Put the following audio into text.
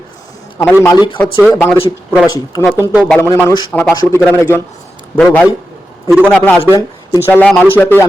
আমার এই মালিক হচ্ছে বাংলাদেশি প্রবাসী, উনি অত্যন্ত ভালো মনের মানুষ, আমার পার্শ্ববর্তী গ্রামের একজন বড় ভাই। এই দোকানে আপনারা আসবেন ইনশাল্লাহ। মালয়েশিয়াতে।